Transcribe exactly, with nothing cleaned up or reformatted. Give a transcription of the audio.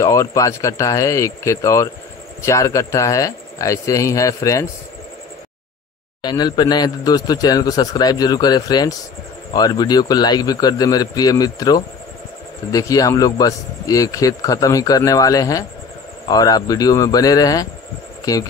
और पाँच कट्ठा है, एक खेत और चार कट्ठा है, ऐसे ही है फ्रेंड्स। चैनल पर नए हैं तो दोस्तों चैनल को सब्सक्राइब जरूर करें फ्रेंड्स, और वीडियो को लाइक भी कर दे मेरे प्रिय मित्रों। तो देखिए हम लोग बस ये खेत ख़त्म ही करने वाले हैं और आप वीडियो में बने रहें क्योंकि।